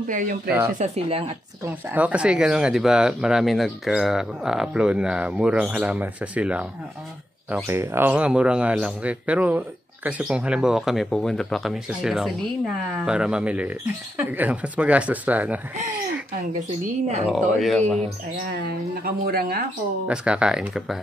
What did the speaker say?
Compare yung presyo sa silang at kung saan. Oh, kasi gano'n nga, di ba, marami nag-upload na murang halaman sa silang. Oo. Okay. Oo nga, mura nga lang. Pero kasi kung halimbawa kami, pupunta pa kami sa Ang silang gasolina. Para mamili, mas magastos pa, no? Ang gasolina, ang toll Oo, yeah, gate. Ayan, nakamura nga ako. Tapos kakain ka pa.